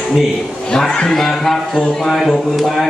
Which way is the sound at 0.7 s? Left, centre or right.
Centre.